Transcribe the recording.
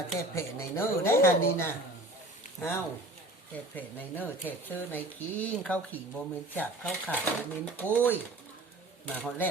แทบแผ่ในเนอได้หันนี่นะ เอ้า แทบแผ่ในเนอ แทบเซอในคิง เข้าขิงบ่แม่นจับ เข้าขาบ่แม่นโก้ย มาฮอดแล้